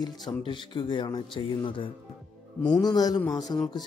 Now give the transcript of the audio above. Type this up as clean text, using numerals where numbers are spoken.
സംരക്ഷിക്കുകയാണ് ചെയ്യുന്നത്. 3-4 മാസങ്ങൾക്ക്.